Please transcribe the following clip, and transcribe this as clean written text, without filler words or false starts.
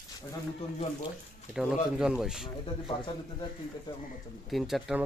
এটা নতুন জোয়ান বয়স। এটা নতুন জন বয়স। হ্যাঁ, এটা যদি বাচ্চা নিতে যায়, তিন চারটা এখনো বাচ্চা নিতে। তিন চারটার।